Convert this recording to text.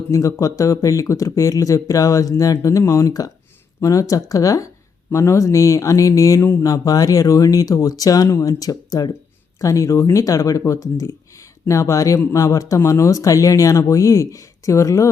ఇంకా కొత్తగా పెళ్లి కూతురు పేర్లు చెప్పి రావాల్సిందే అంటుంది మౌనిక. మనోజ్ చక్కగా మనోజ్ అని నేను నా భార్య రోహిణితో వచ్చాను అని చెప్తాడు. కానీ రోహిణి తడబడిపోతుంది. నా భర్త మనోజ్ కళ్యాణి అనబోయి చివరిలో.